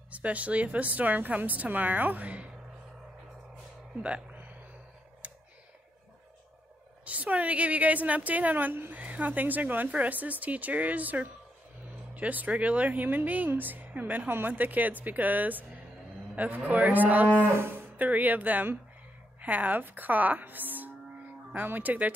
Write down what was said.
Especially if a storm comes tomorrow. But just wanted to give you guys an update on how things are going for us as teachers or just regular human beings. I've been home with the kids because, of course, all three of them have coughs. We took their